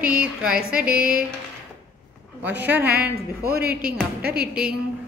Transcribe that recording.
Teeth twice a day. Wash your hands before eating, after eating.